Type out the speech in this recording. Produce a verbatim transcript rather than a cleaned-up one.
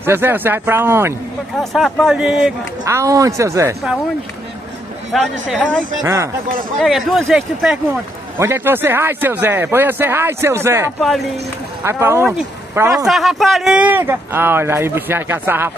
Seu Zé, você vai pra onde? Caçar rapariga. Aonde, seu Zé? Pra onde? Pra onde você vai? Ah. É, duas vezes tu pergunta. Onde é que você vai, seu Zé? Pois você vai, seu Zé. Rapariga. Vai pra onde? Pra onde? Caçar rapariga. Ah, olha aí, bichinho, vai caçar rapariga.